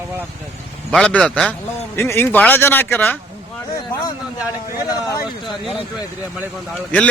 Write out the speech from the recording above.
ಭಾಳ ಬಿದ್ದತ್ತ. ಹಿಂಗ್ ಭಾಳ ಜನ ಹಾಕ್ಯಾರ. ಮಳೆ ಬಂದು. ಎಲ್ಲಿ?